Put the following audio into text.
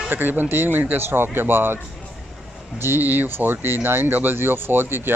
तकरीबन 3 मिनट के स्टॉप के बाद GE 49004 की।